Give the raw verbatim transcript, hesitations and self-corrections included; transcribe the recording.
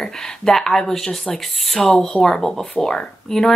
That I was just like so horrible before. You know what